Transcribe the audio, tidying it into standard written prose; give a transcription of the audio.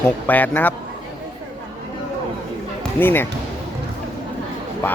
6-8 นะครับ นี่เนี่ย